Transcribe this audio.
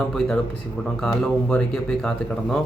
போய் தடுப்பூசி போட்டோம். காலைல 9:30க்கே போய் காற்று கிடந்தோம்.